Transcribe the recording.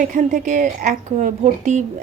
এখান থেকে এক ভর্তি।